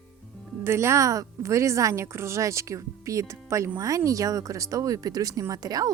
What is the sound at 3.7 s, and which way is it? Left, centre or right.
Speech, right.